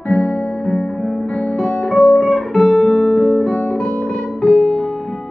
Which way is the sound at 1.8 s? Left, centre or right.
Left.